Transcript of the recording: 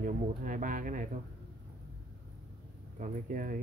Nhiều 1, 2, 3 cái này thôi. Còn cái kia.